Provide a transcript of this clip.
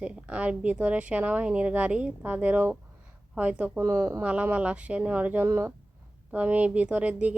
আর ভিতরে সেনাবাহিনীর গাড়ি, তাদেরও হয়তো কোনো মালামাল আসছে নেওয়ার জন্য। তো আমি ভিতরের দিকে।